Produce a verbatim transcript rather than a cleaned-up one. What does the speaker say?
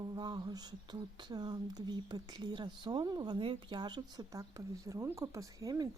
Увагу, що тут дві петлі разом, вони в'яжуться так по візерунку, по схемі.